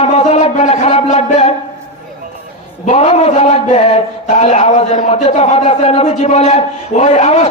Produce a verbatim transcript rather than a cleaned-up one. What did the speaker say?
মজা লাগবে না খারাপ লাগবে? বড় মজা লাগবে। তাহলে আওয়াজের মধ্যে তফাৎ আছে। নবীজি বলেন, ওই আওয়াজ।